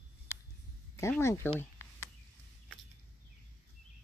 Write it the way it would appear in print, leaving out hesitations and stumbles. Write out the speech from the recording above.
Come on, Joey.